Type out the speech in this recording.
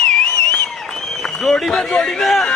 जोडीनं जोडीनं.